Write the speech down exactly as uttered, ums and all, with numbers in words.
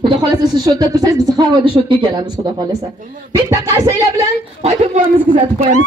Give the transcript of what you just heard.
Xudo xolasa siz shu yerda tursangiz, biz har oyda shu yerga kelamiz, xudo xolasa. Bitta qarsaklar bilan hokim buvamizni kuzatib qo'yamiz.